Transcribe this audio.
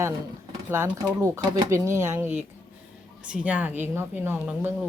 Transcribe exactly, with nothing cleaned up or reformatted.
านหลานเขาลูกเขาไปเป็นอิหยังอีก สิยากอีกเนาะพี่น้องลองเบิ่งลูก